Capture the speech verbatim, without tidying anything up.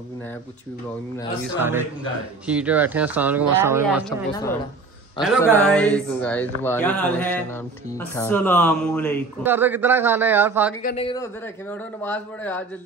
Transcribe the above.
बनाया, कुछ भी व्लॉग नहीं बनाया। ये सारे सीट पे बैठे हैं। अस्सलाम वालेकुम, अस्सलाम वालेकुम, सबको सलाम। Hello guys, guys, क्या हाल है? ठीक ठाक। अस्सलाम वालेकुम। तो कितना खाना है यार, फाकी करने के लिए उधर रखे हुए, उठो नमाज पढ़ो यार जल्दी।